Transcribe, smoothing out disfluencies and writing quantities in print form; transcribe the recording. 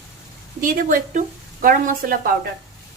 দিয়ে দেবো একটু গরম মশলা পাউডার।